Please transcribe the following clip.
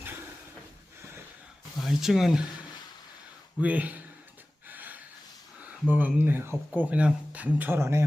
2층은 위에 뭐가 없네. 없고 그냥 단촐하네요.